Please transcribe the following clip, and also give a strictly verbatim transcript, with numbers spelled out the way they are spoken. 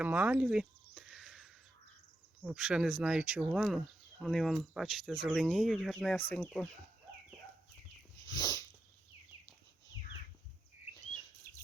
Мальві. Взагалі не знаю чого. Ну, вони, вон, бачите, зеленіють гарнесенько.